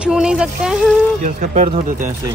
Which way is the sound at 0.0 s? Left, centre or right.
Centre.